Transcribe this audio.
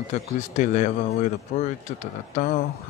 Santa Cruz te leva ao aeroporto, tal, tal, tal.